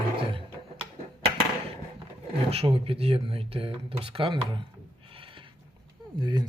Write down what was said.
Якщо ви під'єднуєте до сканера, він